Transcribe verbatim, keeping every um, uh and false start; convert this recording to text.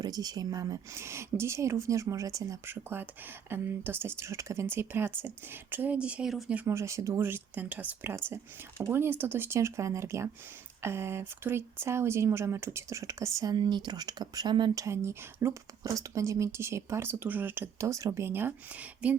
Dzisiaj mamy. Dzisiaj również możecie na przykład um, dostać troszeczkę więcej pracy, czy dzisiaj również może się dłużyć ten czas w pracy. Ogólnie jest to dość ciężka energia, e, w której cały dzień możemy czuć się troszeczkę senni, troszeczkę przemęczeni lub po prostu będziemy mieć dzisiaj bardzo dużo rzeczy do zrobienia, więc